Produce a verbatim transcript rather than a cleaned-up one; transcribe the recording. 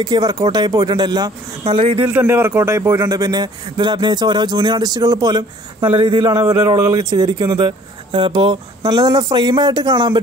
വർക്കൗട്ടായി പോയിട്ടുണ്ട്. എല്ലാം നല്ല രീതിയിൽ തന്നെ വർക്കൗട്ടായി പോയിട്ടുണ്ട്. പിന്നെ ഇതിൽ അഭിനയിച്ച ഓരോ ജൂനിയർ ആർട്ടിസ്റ്റുകൾ പോലും നല്ല രീതിയിലാണ് അവരുടെ റോളുകൾ ചെയ്തിരിക്കുന്നത്. അപ്പോൾ നല്ല നല്ല ഫ്രെയിമായിട്ട് കാണാൻ പറ്റും.